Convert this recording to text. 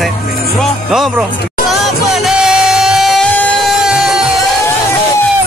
No, bro.